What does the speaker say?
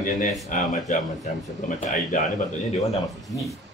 Jenis macam siapa, macam Aida ni, patutnya dia orang dah masuk sini.